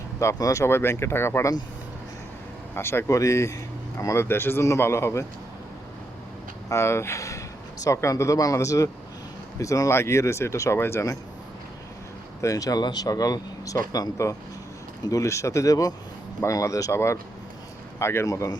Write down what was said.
তো আপনারা সবাই ব্যাংকে টাকা পাঠান, আশা করি আমাদের দেশের জন্য ভালো হবে। আর চক্রান্ত তো বাংলাদেশের পিছনে লাগিয়ে রয়েছে, এটা সবাই জানে। তো ইনশাল্লাহ সকল চক্রান্ত দুলির সাথে যাব, বাংলাদেশ আবার আগের মতন।